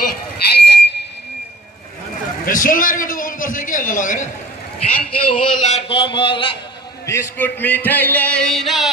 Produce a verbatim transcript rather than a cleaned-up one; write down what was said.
आइजा। सोलबारीमा डुबाउनु पर्छ कि होला लगेर? खान्थ्यो होला कमला बिस्कुट मिठाई ल्याइन।